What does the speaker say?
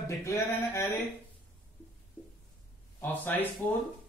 Declare an array of size 4.